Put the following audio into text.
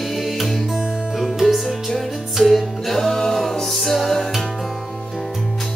The wizard turned and said, "No, sir."